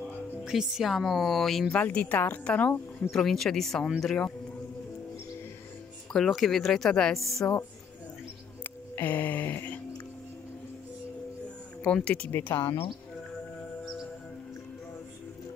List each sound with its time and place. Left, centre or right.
0.5 s speech: centre
1.7 s a woman's voice: left
3.1 s a woman's voice: centre
6.1 s speech: centre
8.9 s music: left
11.8 s a woman's voice: centre
12.3 s music: left